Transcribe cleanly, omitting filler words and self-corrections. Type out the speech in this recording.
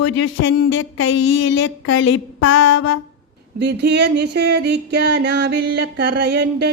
പുരുഷന്റെ കയ്യിലെ കളിപ്പാവ. വിധിയെ നിഷേധിക്കാനാവില്ല കറയന്റെ.